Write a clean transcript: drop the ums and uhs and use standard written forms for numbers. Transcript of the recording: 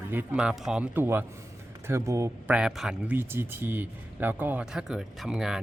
ลิตรมาพร้อมตัว เทอร์โบแปรผัน VGT แล้วก็ถ้าเกิดทำงาน